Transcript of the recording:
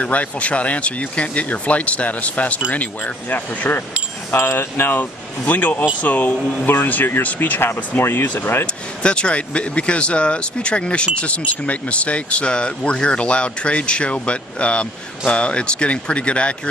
Rifle shot answer. You can't get your flight status faster anywhere. Yeah, for sure. Now, Vlingo also learns your speech habits the more you use it, right? That's right, because speech recognition systems can make mistakes. We're here at a loud trade show, but it's getting pretty good accuracy.